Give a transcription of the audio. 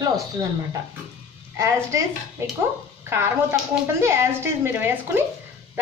వస్తుంది అనమాట. As it is మీకు కారము తక్కువ ఉంటుంది. As it is మీరు వేసుకుని.